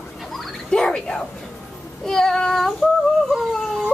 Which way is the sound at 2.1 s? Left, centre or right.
Centre.